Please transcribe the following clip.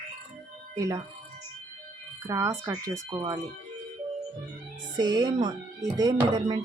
ఇలా cross cut చేసుకోవాలి. Same ఇదే మెజర్మెంట్.